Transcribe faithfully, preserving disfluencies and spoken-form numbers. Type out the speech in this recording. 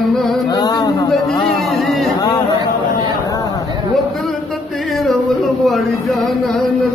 زندګي ودلته تېرول غواړي جانان.